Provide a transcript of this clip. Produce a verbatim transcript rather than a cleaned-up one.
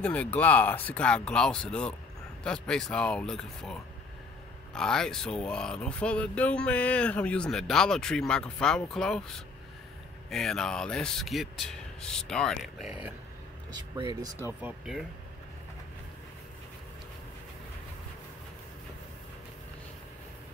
Looking at gloss, see how I gloss it up. That's basically all I'm looking for. Alright, so uh, no further ado, man. I'm using the Dollar Tree microfiber cloths. And uh, let's get started, man. Let's spread this stuff up there.